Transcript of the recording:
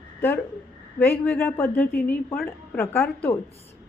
तर वेगवेगळ्या पद्धतीने, पण प्रकार तोच.